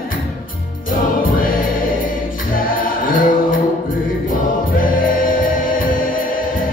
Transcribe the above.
The wind shall obey.